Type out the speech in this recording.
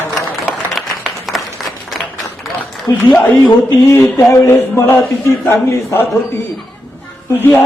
तुझी आई होती त्यावेळेस मला तिची चांगली साथ होती. तुझी.